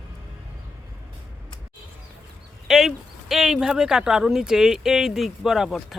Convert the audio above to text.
এইভাবে কাটো, আরো নিচে এই দিক বরাবর।